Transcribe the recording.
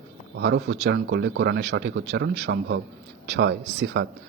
হরফ উচ্চারণ করলে কোরআনের সঠিক উচ্চারণ সম্ভব। 6. সিফাত।